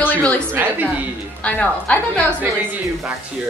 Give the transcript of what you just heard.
Really, really sweet of them. I know. I thought that was really sweet. You back to your